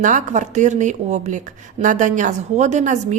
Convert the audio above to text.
На квартирний облік, надання згоди на зміну.